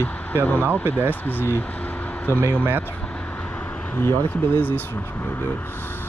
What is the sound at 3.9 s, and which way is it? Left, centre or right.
Speech, left.